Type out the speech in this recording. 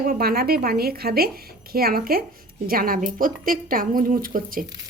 একবার বানাবে, বানিয়ে খাবে, খেয়ে আমাকে জানাবে। প্রত্যেকটা মুচমুচ করছে।